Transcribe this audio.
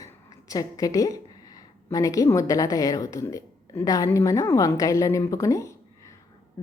చక్కటి మనకి ముద్దలా తయారవుతుంది. దాన్ని మనం వంకాయల్లో నింపుకుని.